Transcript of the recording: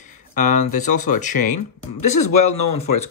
And there's also a chain. This is well known for its